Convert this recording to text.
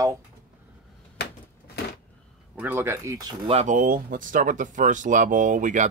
We're going to look at each level. Let's start with the first level. We got